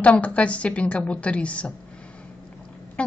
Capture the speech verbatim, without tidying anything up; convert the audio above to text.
Там какая-то степень как будто риса.